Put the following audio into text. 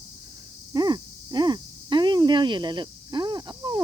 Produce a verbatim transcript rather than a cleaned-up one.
เออเออวิ่งเร็วอยู่เหรอลูกเออโอ้